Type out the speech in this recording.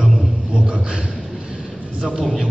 Во как. Запомнил.